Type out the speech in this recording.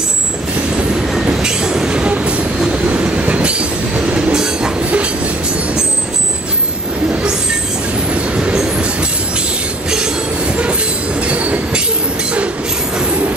(no speech)